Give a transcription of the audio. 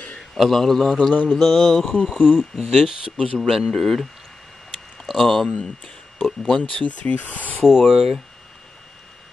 A lot, a lot, a lot, a lot, hoo, hoo. This was rendered. But 1, 2, 3, 4.